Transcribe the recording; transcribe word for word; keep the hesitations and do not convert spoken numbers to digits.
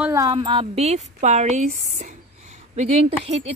Um, uh, beef Paris. We're going to heat it.